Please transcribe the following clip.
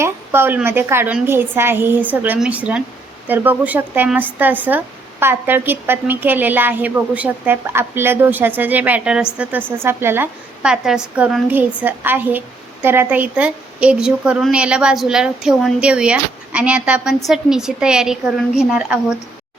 बाउलमध्ये काढून घ्यायचं आहे हे सगळं मिश्रण. तर बघू शकताय, मस्त असं पातळ कितपत मी केलेलं आहे. बघू शकताय, आपलं डोशाचं जे बॅटर असतं तसंच आपल्याला पातळ करून घ्यायचं आहे. तर आता इथं एकजीव करून याला बाजूला ठेवून देऊया आणि आता आपण चटणीची तयारी करून घेणार आहोत.